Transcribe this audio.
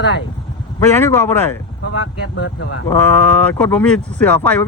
ได้ ไปหยังคือก่อบ่ได้ เพราะว่าแก๊สเบิด เถอะว่า คนบ่มีเชื้อไฟ บ่